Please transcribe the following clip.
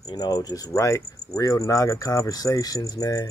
You know, just write real Naga conversations, man.